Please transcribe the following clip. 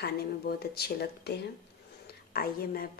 खाने में बहुत अच्छे लगते हैं। आइए मैं।